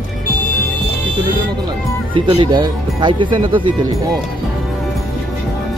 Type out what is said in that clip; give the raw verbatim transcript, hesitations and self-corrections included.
চিতলিটার মতো লাগে। চিতলিটা খাইতেছে না তো চিতলি। ও।